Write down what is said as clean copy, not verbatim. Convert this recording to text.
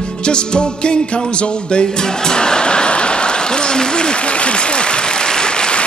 Just poking cows all day. You know, I mean, really cracking stuff.